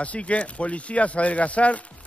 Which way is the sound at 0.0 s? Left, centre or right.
Left.